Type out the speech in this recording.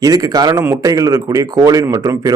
இதுக்கு காரணம் முட்டைகள் இருக்கக்கூடிய கோலின் மற்றும் பிற